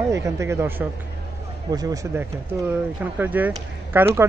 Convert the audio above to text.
এখান থেকে দর্শক বসে বসে দেখে। তো এখানকার যে কারুকার্য।